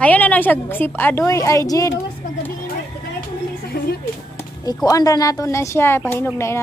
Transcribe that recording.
Ayaw na lang siya sip adoy ay jid. Ikuan ra nato na siya pahinog na.